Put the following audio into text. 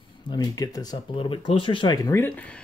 Let me get this up a little bit closer so I can read it.